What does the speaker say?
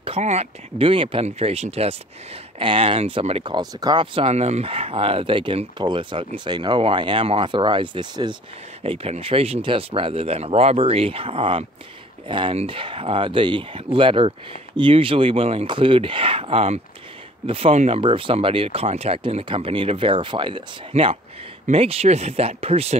caught doing a penetration test and somebody calls the cops on them, they can pull this out and say, no, I am authorized. This is a penetration test rather than a robbery. And the letter usually will include the phone number of somebody to contact in the company to verify this. Now, make sure that that person